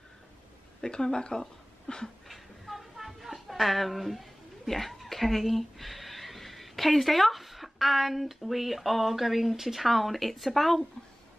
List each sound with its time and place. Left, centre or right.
0.7 s speech: centre
2.2 s speech: centre